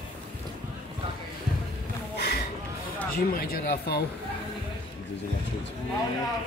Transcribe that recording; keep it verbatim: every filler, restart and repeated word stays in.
Zima idzie Rafał. Idzie zobaczyć.